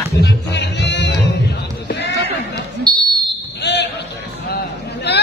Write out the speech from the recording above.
Besok.